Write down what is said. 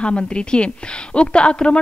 महामन्त्री थिए। उक्त आक्रमण।